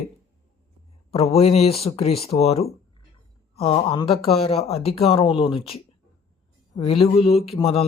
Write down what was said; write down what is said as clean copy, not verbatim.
ప్రభు అయిన యేసుక్రీస్తు వారు ఆ అంధకార అధికారంలో నుంచి వెలుగులోకి మనల్ని.